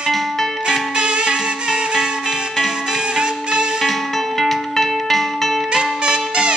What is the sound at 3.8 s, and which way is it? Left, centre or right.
Music, centre.